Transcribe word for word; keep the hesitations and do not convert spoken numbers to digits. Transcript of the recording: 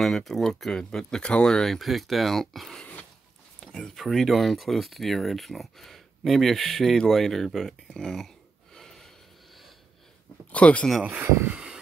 Wanted it to look good, but the color I picked out is pretty darn close to the original. Maybe a shade lighter, but you know, close enough.